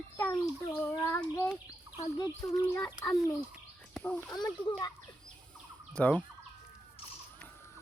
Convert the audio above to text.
আগে আগে তুমি আর আমি। ও আমার। যাও।